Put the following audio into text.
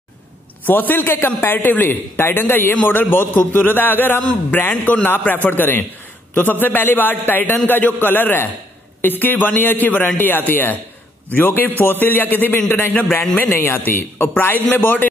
Fossil के comparatively Titan का ये मॉडल बहुत खूबसूरत है। अगर हम ब्रांड को ना प्रेफर करें तो सबसे पहली बात, टाइटन का जो कलर है इसकी 1 ईयर की वारंटी आती है, जो कि फॉसिल या किसी भी इंटरनेशनल ब्रांड में नहीं आती, और प्राइस में बहुत।